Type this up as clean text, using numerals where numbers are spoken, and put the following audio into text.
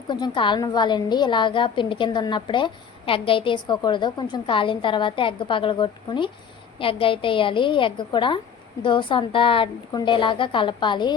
కొంచెం కాలనివ్వాలండి. ఇలాగా పిండి కింద ఉన్నప్పుడే ఎగ్ అయితే వేసుకోకూడదు. కొంచెం కాలిన తర్వాత ఎగ్ పగలగొట్టుకుని ఎగ్ అయితే వేయాలి. ఎగ్ కూడా దోశ అంతా అంటుకుండేలాగా కలపాలి.